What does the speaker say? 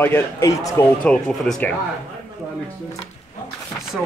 I get 8 gold total for this game. So.